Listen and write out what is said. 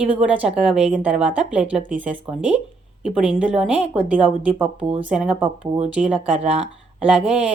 ఇవి కూడా చక్కగా వేగిన తర్వాత ప్లేట్లోకి తీసేసుకోండి. ఇప్పుడు ఇందులోనే కొద్దిగా ఉద్దిపప్పు, శనగపప్పు, జీలకర్ర, అలాగే.